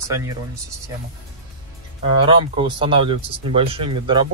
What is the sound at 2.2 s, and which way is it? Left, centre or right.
Speech, centre.